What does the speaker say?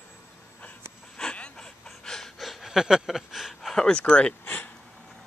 That was great.